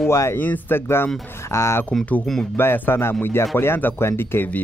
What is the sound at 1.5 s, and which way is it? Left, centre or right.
Speech, left.